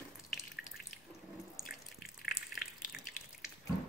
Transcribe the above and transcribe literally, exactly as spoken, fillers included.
(no speech)